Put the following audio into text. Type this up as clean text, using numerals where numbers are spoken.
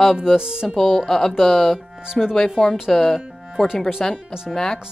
Of the smooth waveform to 14% as the max.